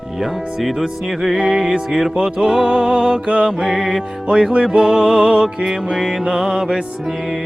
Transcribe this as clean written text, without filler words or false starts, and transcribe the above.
Як зійдуть сніги з гір потоками, ой, глибокими навесні.